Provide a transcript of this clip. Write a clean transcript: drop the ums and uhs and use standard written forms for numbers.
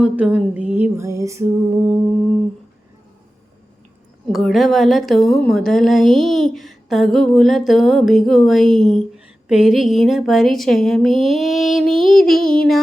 అవుతుంది వయసు. గొడవలతో మొదలై తగువులతో బిగువై పెరిగిన పరిచయమే నీది.